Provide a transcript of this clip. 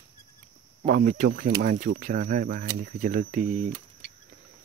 បើមួយជុំខ្ញុំបានជួបច្រើនហើយបាទហើយនេះគឺជាលើកទី